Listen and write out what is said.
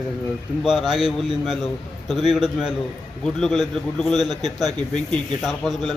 ತುಂಬ ರಾಗಿ ಹುಲ್ಲಿನ ಮೇಲೂ, ತೊಗರಿ ಗಿಡದ ಮೇಲೂ, ಗುಡ್ಲುಗಳಿದ್ರೆ ಗುಡ್ಲುಗಳಿಗೆಲ್ಲ ಕೆತ್ತಾಕಿ ಬೆಂಕಿ ಇಕ್ಕಿ ಟಾರ್ಪಲ್ಗಳೆಲ್ಲ.